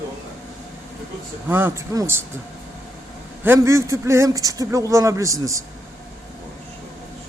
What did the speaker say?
Ha, tüpü mü ısıttı? Hem büyük tüplü hem küçük tüplü kullanabilirsiniz.